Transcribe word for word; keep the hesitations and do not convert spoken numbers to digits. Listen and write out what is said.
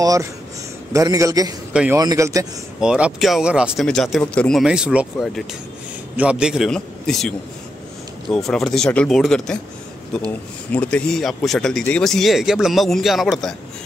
और घर निकल के कहीं और निकलते हैं। और अब क्या होगा, रास्ते में जाते वक्त करूँगा मैं इस व्लॉग को एडिट, जो आप देख रहे हो ना इसी को। तो फटाफट से शटल बोर्ड करते हैं, तो मुड़ते ही आपको शटल दिख जाएगी। बस ये है कि अब लंबा घूम के आना पड़ता है।